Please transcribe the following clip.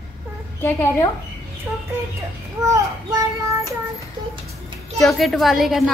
क्या कह रहे हो? चॉकलेट वाले का।